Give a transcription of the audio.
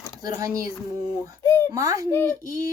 З організму магній і.